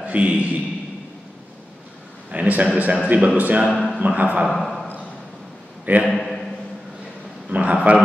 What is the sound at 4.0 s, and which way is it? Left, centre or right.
Speech, right.